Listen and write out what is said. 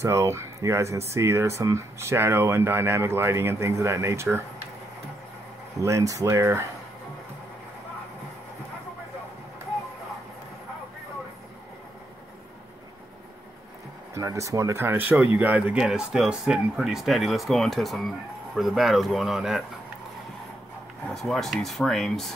So you guys can see there's some shadow and dynamic lighting and things of that nature. Lens flare. And I just wanted to kind of show you guys again, it's still sitting pretty steady. Let's go into some where the battle's going on at. Let's watch these frames.